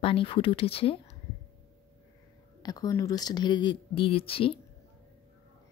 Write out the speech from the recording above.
পানি ফুটে উঠেছে, এখন নুডলসটা ঢেলে দিয়ে দিচ্ছি।